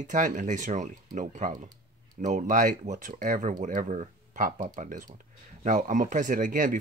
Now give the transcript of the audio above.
Time and laser only, no problem. No light whatsoever, whatever pop up on this one. Now I'm gonna press it again.